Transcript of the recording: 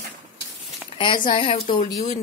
As I have told you in